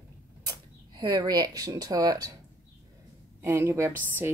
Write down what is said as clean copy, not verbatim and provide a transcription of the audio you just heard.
Her reaction to it, and you'll be able to see